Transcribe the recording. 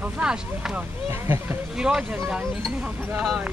Znaš ti to? I rođendan je. Da.